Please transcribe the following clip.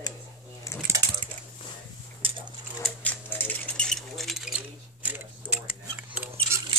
Thing is hand carved on the neck. It's got pearl inlay. Great age. You have a store in Nashville.